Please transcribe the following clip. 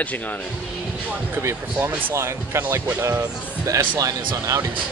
Edging on it. Could be a performance line, kind of like what the S line is on Audis.